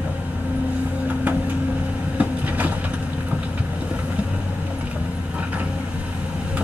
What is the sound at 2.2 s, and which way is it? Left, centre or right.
Vehicle, right.